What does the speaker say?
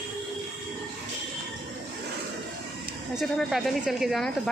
वैसे तो हमें पैदल ही चल के जाना है, तो।